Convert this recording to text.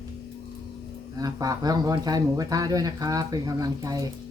ฝากช่องพรชัยหมูกระทะด้วยนะครับ เป็นกำลังใจ